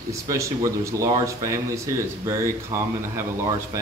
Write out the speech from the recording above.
Especially where there's large families here, it's very common to have a large family.